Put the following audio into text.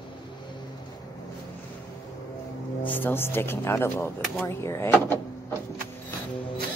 Still sticking out a little bit more here, eh?